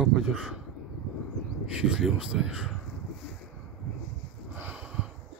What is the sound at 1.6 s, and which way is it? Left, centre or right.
Speech, centre.